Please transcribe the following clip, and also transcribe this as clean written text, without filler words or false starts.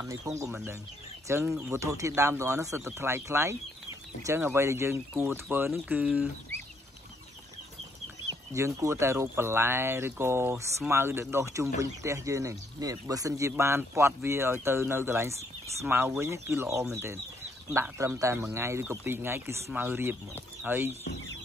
នេះផងក៏មិនដឹង។ អញ្ចឹងវត្ថុធាតុដើមទាំងអស់នោះសុទ្ធតែថ្លៃថ្លៃ។ អញ្ចឹងអ្វីដែលយើងគួរធ្វើហ្នឹងគឺយើងគួរតែរកបន្លែឬក៏ស្មៅដែលដុះជុំវិញផ្ទះយើងហ្នឹងនេះ បើសិនជាបានពាត់វាឲ្យទៅនៅកន្លែងស្មៅវិញគឺល្អមែនទែន។ ដាក់ត្រឹមតែមួយថ្ងៃឬក៏ពីរថ្ងៃគឺស្មៅរៀបមកហើយ។